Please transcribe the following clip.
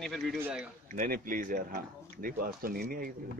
नहीं, फिर वीडियो जाएगा। नहीं नहीं, प्लीज यार। हाँ देखो, आज तो नींद नहीं आई।